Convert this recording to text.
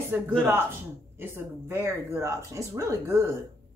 It's a good option. It's a very good option. It's really good.